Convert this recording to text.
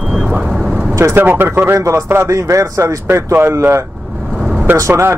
Cioè stiamo percorrendo la strada inversa rispetto al personaggio.